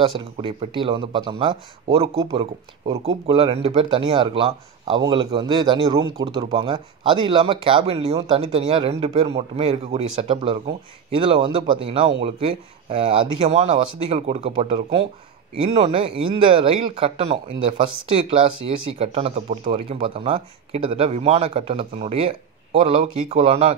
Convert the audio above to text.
Class இருக்கக்கூடிய பெட்டியில் வந்து பார்த்தோம்னா ஒரு கூப் இருக்கும். ஒரு கூப்புக்குள்ளே 2 பேர் தனியாக இருக்கலாம். அவங்களுக்கு வந்து தனி ரூம் கொடுத்துருப்பாங்க. அது இல்லாமல் கேபின்லேயும் தனித்தனியாக 2 பேர் மட்டுமே இருக்கக்கூடிய செட்டப்பில் இருக்கும். இதில் வந்து பார்த்திங்கன்னா உங்களுக்கு அதிகமான வசதிகள் கொடுக்கப்பட்டிருக்கும். இன்னொன்று, இந்த ரயில் கட்டணம், இந்த first class AC கட்டணத்தை பொறுத்த வரைக்கும் பார்த்தோம்னா கிட்டத்தட்ட விமான கட்டணத்தினுடைய ஓரளவுக்கு ஈக்குவலான.